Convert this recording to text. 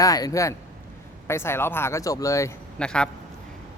ได้เพื่อนๆ ไปใส่ล้อผ่าก็จบเลยนะครับ